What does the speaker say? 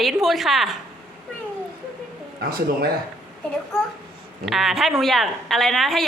ลิ้นพูดค่ะ เอาสนุกไหมล่ะ แต่เดี๋ยวก็ ถ้าหนูอยากอะไรนะถ้า